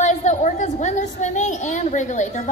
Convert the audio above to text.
The orcas when they're swimming and regulate their